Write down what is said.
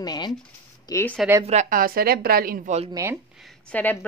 Okay, cerebral involvement, cerebral.